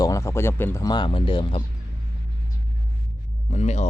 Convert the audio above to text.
2แล้วครับ ก็ยังเป็นพม่าเหมือนเดิมครับ มันไม่ออก